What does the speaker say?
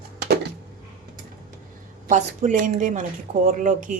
పసుపు లేనిదే మనకి కూరలోకి.